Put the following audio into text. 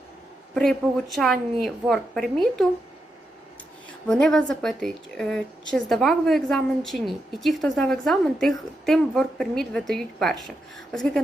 При получанні work permit вони вас запитують, чи здавав ви екзамен, чи ні. І ті, хто здав екзамен, тим work permit видають перших. Оскільки